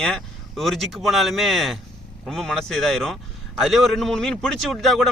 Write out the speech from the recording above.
ஒரு ஜிக்கு போனாலுமே ரொம்ப மனசு இதாயிரும். அதுலேயே ஒரு 2-3 மீன் பிடிச்சி விட்டுட்டா கூட.